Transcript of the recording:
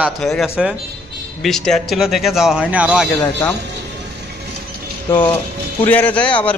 রাত হয়ে গেছে, বৃষ্টি আসছিল দেখে যাওয়া হয়নি, আরও আগে যাইতাম। তো কুরিয়ারে যাই আবার।